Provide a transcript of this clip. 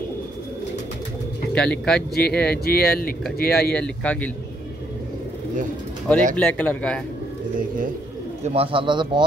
क्या लिखा है? JL लिखा, JIL लिखा, गिल। ये और एक ब्लैक कलर का है। ये देखिए, ये माशाल्लाह से बहुत।